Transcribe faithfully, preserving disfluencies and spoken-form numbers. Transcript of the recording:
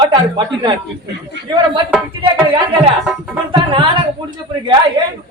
போட்டாரு பட்டுனாரு. இவரை பத்தி பிடிச்சிட்டே இருக்கிற யாரு? இவர் தான் நாடகம் முடிஞ்ச பிறகு ஏன்.